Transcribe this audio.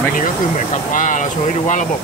อันนี้ก็คือเหมือนกับว่าเราโชว์ให้ดูว่าระบบ